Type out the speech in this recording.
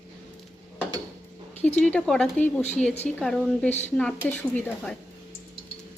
খিচুড়িটা কড়াতেই বসিয়েছি, কারণ বেশ নাড়তে সুবিধা হয়।